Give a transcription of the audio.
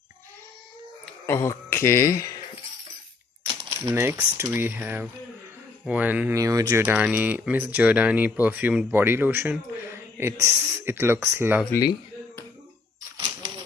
Okay, next we have one new Giordani, Miss Giordani perfumed body lotion. It looks lovely.